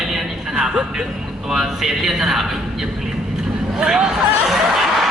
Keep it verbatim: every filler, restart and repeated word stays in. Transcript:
เรียนอีกสถาบันหนึ่งตัวเซนเรียนสถาบันอย่าเพิ่งเรียน